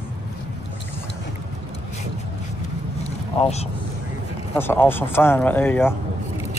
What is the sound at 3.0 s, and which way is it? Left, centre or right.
Vehicle, left.